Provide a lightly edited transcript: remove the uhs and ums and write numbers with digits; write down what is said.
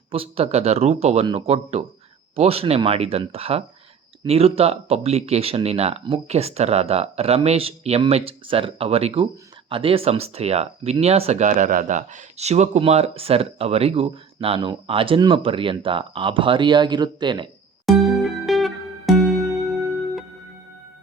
ಪುಸ್ತಕದ ರೂಪವನ್ನು ಕೊಟ್ಟು ಪೋಷಣೆ ಮಾಡಿದಂತಹ ನಿರುತ ಪಬ್ಲಿಕೇಶನ್ನಿನ ಮುಖ್ಯಸ್ಥರಾದ ರಮೇಶ್ MH sir ಅವರಿಗೂ, ಅದೇ ಸಂಸ್ಥೆಯ ವಿನ್ಯಾಸಗಾರರಾದ ಶಿವಕುಮಾರ್ ಸರ್ ಅವರಿಗೂ ನಾನು ಆಜನ್ಮ ಪರ್ಯಂತ ಆಭಾರಿಯಾಗಿರುತ್ತೇನೆ.